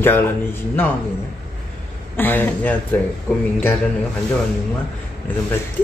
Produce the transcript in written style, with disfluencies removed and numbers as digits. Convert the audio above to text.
Chờ là đi nó gì nữa. Nhà trẻ của mình ra ra nữa phải cho nữa mà người ta phải.